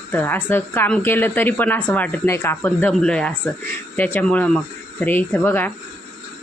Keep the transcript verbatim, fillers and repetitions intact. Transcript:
असं काम केलं तरी पण असं वाटत नाही का आपण दमलो आहे असं. त्याच्यामुळं मग तर इथं बघा.